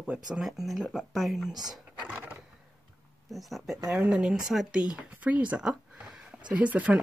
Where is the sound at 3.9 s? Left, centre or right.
Centre.